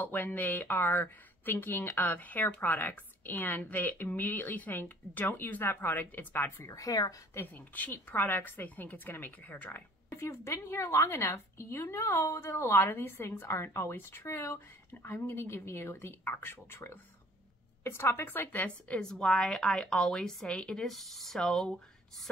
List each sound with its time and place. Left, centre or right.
0.0 s speech: left
6.6 s speech: left
7.5 s a woman's voice: left
15.0 s speech: left
18.9 s a woman's voice: centre
20.8 s speech: centre